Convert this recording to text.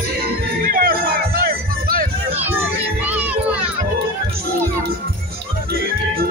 Ima još malo, daj još malo, daj još malo.